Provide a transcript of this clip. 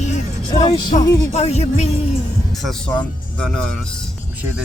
Kısa soğan dönüyoruz. Bir şey de.